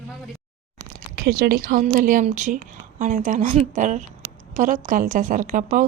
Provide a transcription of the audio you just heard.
खिचडी खाऊन झाली आमची आणि त्यानंतर परत कालच्यासारखा पाऊस.